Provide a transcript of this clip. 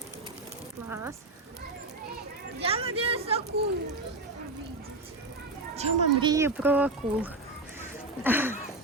Клас. Я надеюсь, акулу увидеть. Тьома мріє про акул.